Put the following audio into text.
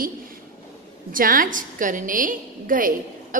जांच करने गए।